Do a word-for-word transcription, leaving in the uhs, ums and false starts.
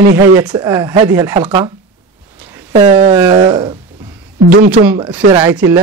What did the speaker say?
نهاية هذه الحلقة، دمتم في رعاية الله.